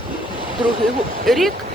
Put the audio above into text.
Другий рік.